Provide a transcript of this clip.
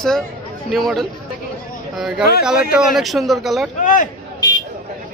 New model, গাড়ির কালারটাও অনেক সুন্দর কালার।